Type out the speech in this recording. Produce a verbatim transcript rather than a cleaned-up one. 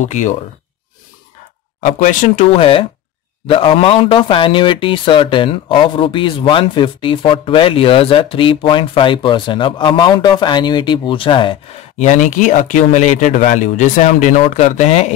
की ओर। अब question to है, the amount of annuity certain of rupees one fifty for twelve years at three point five percent. अब amount of annuity पूछा है, यानी कि अक्यूमुलेटेड वैल्यू, जिसे हम डिनोट करते हैं।